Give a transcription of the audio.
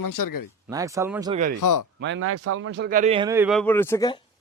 সালমান শাহর গাড়ি। নায়ক সালমান শাহর গাড়ি? হ্যাঁ। মানে নায়ক সালমান শাহর গাড়ি এখানে এইভাবে পড়ে রয়েছে কে?